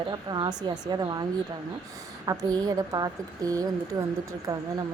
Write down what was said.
அப்புறம் ஆசை ஆசையாக அதை வாங்கிடுறாங்க. அப்படியே அதை பார்த்துக்கிட்டே வந்துட்டு வந்துட்டுருக்காங்க நம்ம.